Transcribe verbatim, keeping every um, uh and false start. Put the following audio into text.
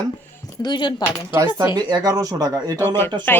দুইজন পাবেন, ঠিক আছে? প্রাইস থাকবে এগারোশো টাকা। এটা হলো একটা।